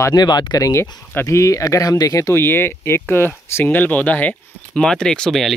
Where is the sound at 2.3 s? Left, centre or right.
Left.